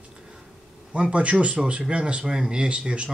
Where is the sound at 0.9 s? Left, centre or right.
Right.